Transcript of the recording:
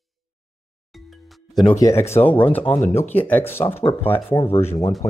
The Nokia XL runs on the Nokia X software platform version 1.